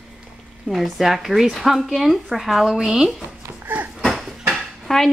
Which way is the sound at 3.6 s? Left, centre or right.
Right.